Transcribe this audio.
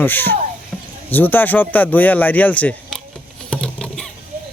জুতা সব তা দইয়া লাইরিয়ালছে।